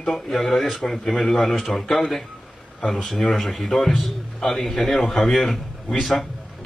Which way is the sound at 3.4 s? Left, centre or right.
Centre.